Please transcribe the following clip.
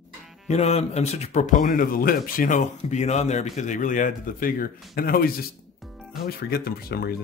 You know, I'm such a proponent of the lips, you know, being on there because they really add to the figure, and I always forget them for some reason.